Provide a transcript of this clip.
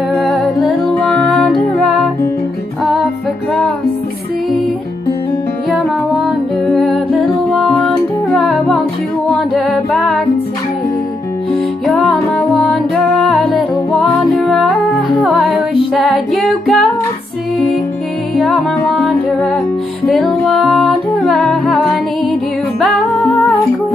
Little wanderer, off across the sea. You're my wanderer, little wanderer, won't you wander back to me? You're my wanderer, little wanderer, how I wish that you could see. You're my wanderer, little wanderer, how I need you back.